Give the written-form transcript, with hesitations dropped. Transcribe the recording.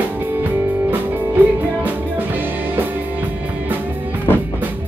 Here comes your man.